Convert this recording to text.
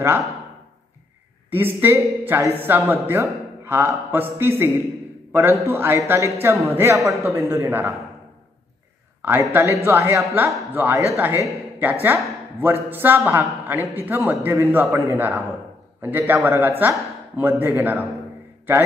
30 ते 40चा मध्य हा 35 येईल, परंतु आयतालेखच्या मध्ये आपण तो बिंदू घेणार आहोत. आयतालेख जो आहे आपला, जो आयत आहे त्याच्या वरचा भाग आणि तिथं मध्यबिंदू आपण घेणार आहोत, म्हणजे त्या वर्गाचा मध्य घेणार आहोत.